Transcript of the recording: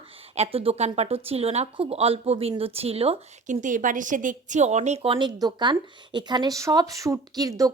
এত দোকানপাটও ছিল না, খুব অল্প বিন্দু ছিল। কিন্তু এবার এসে দেখছি অনেক অনেক দোকান। এখানে সব শুটকির দোকান।